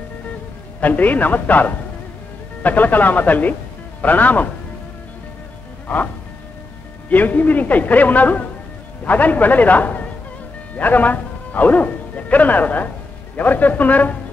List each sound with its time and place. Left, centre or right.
0.7 s a man's voice: left
7.1 s a man's voice: left